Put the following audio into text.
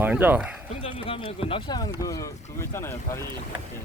이제 정자위 가면 그 낚시하는 그거 있잖아요. 다리 이렇게.